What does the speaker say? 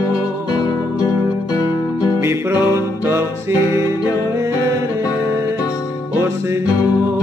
Mi pronto auxilio eres, oh Señor.